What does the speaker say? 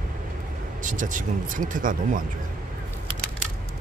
진짜 지금 상태가 너무 안 좋아요.